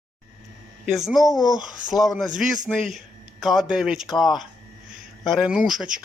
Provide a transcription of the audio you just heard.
І знову славнозвісний К9К. Ренушечка.